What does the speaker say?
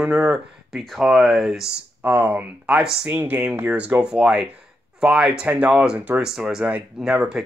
Because I've seen Game Gears go for like $5, $10 in thrift stores, and I never picked.